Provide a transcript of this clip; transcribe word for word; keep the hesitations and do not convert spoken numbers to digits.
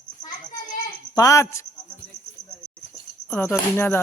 पाच. आता विनय.